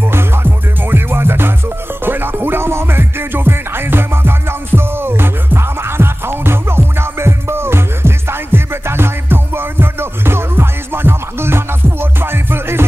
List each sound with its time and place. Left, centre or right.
0.1 s music: right